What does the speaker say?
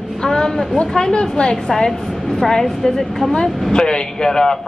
What kind of like sides fries does it come with? So yeah, you can get